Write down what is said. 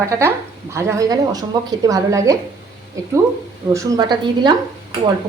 বাটাটা ভাজা হয়ে গেলে অসম্ভব খেতে ভালো লাগে। একটু রসুন বাটা দিয়ে দিলাম, খুব অল্প।